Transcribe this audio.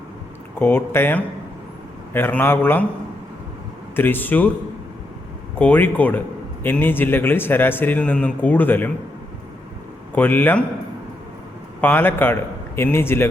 കോട്ടയം, എറണാകുളം, തൃശ്ശൂർ, കോഴിക്കോട് എന്നീ ജില്ലകളിൽ ശരാശരിയിൽ നിന്നും കൂടുതലും കൊല്ലം, പാലക്കാട് എന്നീ ജില്ലകളിൽ.